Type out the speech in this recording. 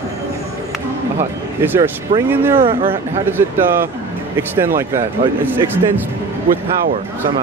Is there a spring in there, or how does it extend like that? It extends with power somehow.